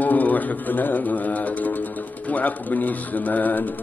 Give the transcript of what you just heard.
حفنات وعقبني الزمان.